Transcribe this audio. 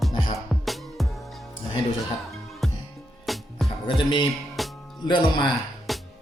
นะครับ ให้ดูชัดๆนะครับก็จะมี เลื่อนลงมา